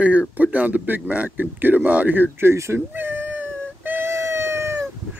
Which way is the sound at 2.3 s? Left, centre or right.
Right.